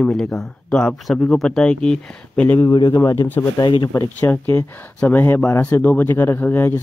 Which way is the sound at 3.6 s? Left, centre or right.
Left.